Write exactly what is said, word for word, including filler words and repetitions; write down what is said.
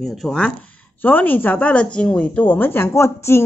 没有错啊。所以你找到了经纬度，我们讲过经。